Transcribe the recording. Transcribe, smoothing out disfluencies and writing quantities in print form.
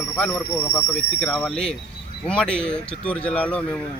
రూపాయల వరకు ఒక్కొక్క వ్యక్తికి రావాలి. ఉమ్మడి చిత్తూరు జిల్లాలో మేము.